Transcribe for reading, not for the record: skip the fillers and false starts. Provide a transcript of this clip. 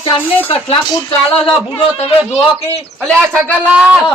ચાંદની કટલાકૂટ ચાલે છે ભૂડો, તમે જુઓ કે. અલ્યા સગનલાલ.